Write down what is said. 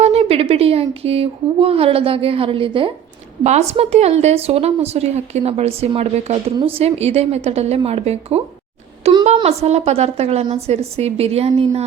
ಬಿಡಿಬಿಡಿಯಾಗಿ ಹೂವು ಹರಳದಾಗೆ ಹರಳಿದೆ. ಬಾಸ್ಮತಿ ಅಲ್ಲದೆ ಸೋನಾ ಮಸೂರಿ ಅಕ್ಕಿನ ಬಳಸಿ ಮಾಡಬೇಕಾದ್ರೂ ಸೇಮ್ ಇದೇ ಮೆಥಡಲ್ಲೇ ಮಾಡಬೇಕು. ತುಂಬ ಮಸಾಲ ಪದಾರ್ಥಗಳನ್ನು ಸೇರಿಸಿ ಬಿರಿಯಾನಿನ.